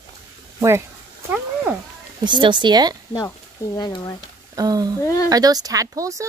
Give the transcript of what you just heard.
Where? Down there. You still see it? No, he ran away. Oh. Are those tadpoles though?